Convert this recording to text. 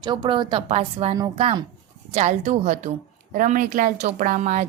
ચોપડો તપાસવાનું કામ ચાલતું હતું. રમણીકલાલ ચોપડામાં.